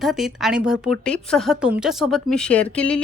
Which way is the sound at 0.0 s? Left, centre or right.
Centre.